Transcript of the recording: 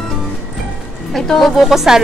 Ito. Bubuko salad.